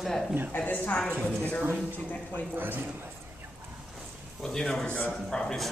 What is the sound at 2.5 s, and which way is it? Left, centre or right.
Speech, right.